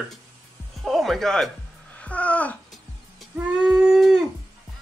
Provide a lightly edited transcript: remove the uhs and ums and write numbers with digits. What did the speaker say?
Oh my god. Ah.